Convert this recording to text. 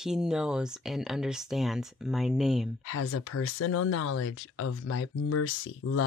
He knows and understands my name, has a personal knowledge of my mercy, love,